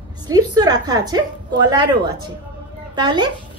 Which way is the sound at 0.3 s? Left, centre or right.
Centre.